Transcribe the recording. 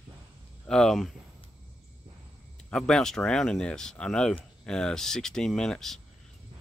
I've bounced around in this, I know, 16 minutes.